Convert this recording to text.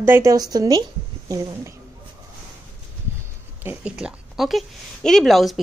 అయితే వస్తుంది. ఇదిగోండి ఇట్లా. ఓకే, ఇది బ్లౌజ్ పీస్.